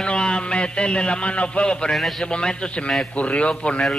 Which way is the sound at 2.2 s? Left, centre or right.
Centre.